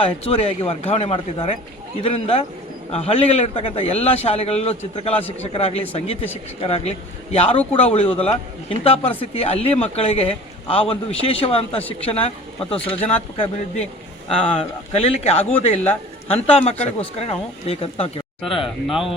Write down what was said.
ಹೆಚ್ಚುವರಿಯಾಗಿ ವರ್ಗಾವಣೆ ಮಾಡ್ತಿದ್ದಾರೆ. ಇದರಿಂದ ಹಳ್ಳಿಗಳಲ್ಲಿರ್ತಕ್ಕಂಥ ಎಲ್ಲ ಶಾಲೆಗಳಲ್ಲೂ ಚಿತ್ರಕಲಾ ಶಿಕ್ಷಕರಾಗಲಿ, ಸಂಗೀತ ಶಿಕ್ಷಕರಾಗಲಿ ಯಾರೂ ಕೂಡ ಉಳಿಯುವುದಿಲ್ಲ. ಇಂಥ ಪರಿಸ್ಥಿತಿ ಅಲ್ಲಿ ಮಕ್ಕಳಿಗೆ ಆ ಒಂದು ವಿಶೇಷವಾದಂಥ ಶಿಕ್ಷಣ ಮತ್ತು ಸೃಜನಾತ್ಮಕ ಅಭಿವೃದ್ಧಿ ಕಲೀಲಿಕ್ಕೆ ಆಗುವುದೇ ಇಲ್ಲ. ಅಂಥ ಮಕ್ಕಳಿಗೋಸ್ಕರ ನಾವು ಬೇಕಂತ ನಾವು ಕೇಳ್ತೀವಿ. ಸರ, ನಾವು.